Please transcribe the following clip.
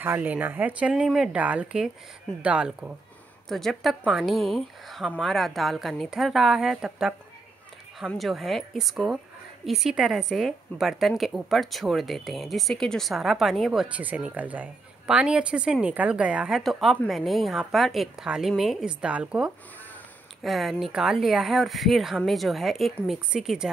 लेना है चलनी में डाल के दाल को। तो जब तक पानी हमारा दाल का निथर रहा है तब तक हम जो है इसको इसी तरह से बर्तन के ऊपर छोड़ देते हैं, जिससे कि जो सारा पानी है वो अच्छे से निकल जाए। पानी अच्छे से निकल गया है तो अब मैंने यहाँ पर एक थाली में इस दाल को निकाल लिया है और फिर हमें जो है एक मिक्सी की जार।